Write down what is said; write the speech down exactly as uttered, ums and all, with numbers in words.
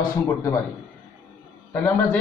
করতে পারি। তাহলে আমরা যে